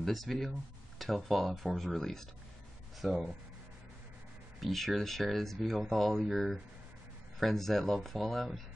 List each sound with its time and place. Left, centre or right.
0.0 s speech: centre
4.6 s speech: centre